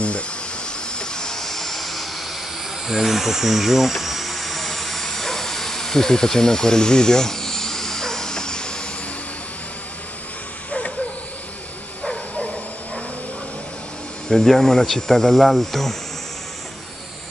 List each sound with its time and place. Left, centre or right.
0.9 s helicopter: centre
2.9 s a sound: centre
12.0 s bow-wow: left
14.3 s speech: centre